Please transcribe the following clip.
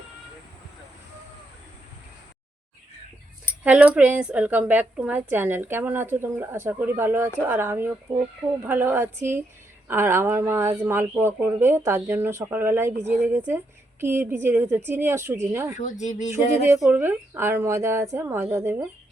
Hello friends, welcome back to my channel. কেমন আছো তোমরা? আশা করি ভালো আছো, আর আমিও খুব খুব ভালো আছি। আর আমার মা আজ মালপোয়া করবে, তার জন্য সকালবেলায় ভিজিয়ে রেখেছে। কি ভিজিয়ে রেখেছে? চিনি আর সুজি না? সুজি। সুজি দিয়ে করবে, আর ময়দা আছে, ময়দা দেবে।